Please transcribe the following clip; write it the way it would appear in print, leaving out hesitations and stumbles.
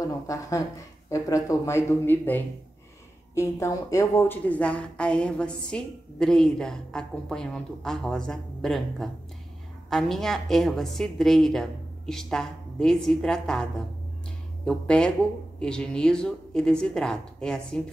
Não, tá? É para tomar e dormir bem. Então, eu vou utilizar a erva cidreira acompanhando a rosa branca. A minha erva cidreira está desidratada. Eu pego, higienizo e desidrato. É assim que